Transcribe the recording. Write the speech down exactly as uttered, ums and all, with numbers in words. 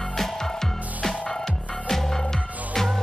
(no speech)